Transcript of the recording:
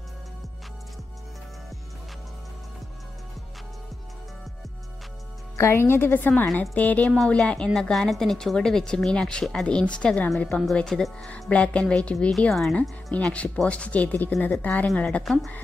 കഴിഞ്ഞ ദിവസമാണ് തേരേ മൗല എന്ന ഗാനത്തിന് ചുവട് വെച്ച് മീനാക്ഷി അത് ഇൻസ്റ്റാഗ്രാമിൽ പങ്കുവച്ചത്. Black and white video ആണ് മീനാക്ഷി പോസ്റ്റ് ചെയ്തിരിക്കുന്നത്. താരങ്ങളടക്കം.